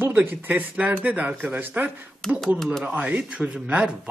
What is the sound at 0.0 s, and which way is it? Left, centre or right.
Speech, right.